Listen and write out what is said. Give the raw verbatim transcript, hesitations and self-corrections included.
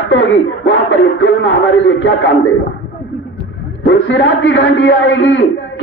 होगी, वहां पर ये कलमा हमारे लिए क्या काम देगा? पुलसिरात की घंटी आएगी।